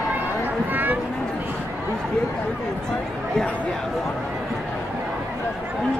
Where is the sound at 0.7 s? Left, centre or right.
Right.